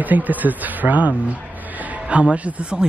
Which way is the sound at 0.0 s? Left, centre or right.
Right.